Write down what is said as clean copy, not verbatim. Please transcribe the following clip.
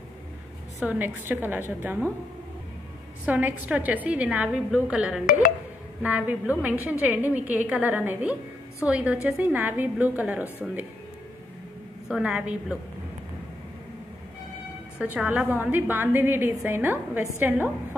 So next colour చూద్దాము. So next వచ్చేసి ఇది navy blue colour అండి. Navy blue mention చేయండి మీకు ఏ కలర్ అనేది. సో ఇది వచ్చేసి navy blue colour వస్తుంది. So navy blue. So చాలా బాగుంది. బాందిని డిజైన్ వెస్టర్న్లో.